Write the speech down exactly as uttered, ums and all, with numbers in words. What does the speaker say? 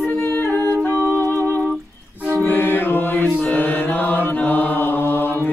Světa, Smiluj se nad námi.